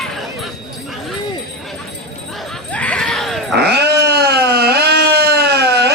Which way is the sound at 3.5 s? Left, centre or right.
Right.